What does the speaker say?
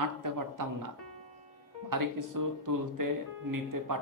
হাঁটতে পারতাম না, ভারী কিছু তুলতে নিতে।